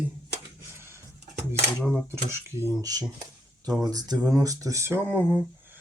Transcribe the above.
Візерунок трошки інший. То от з 97-го.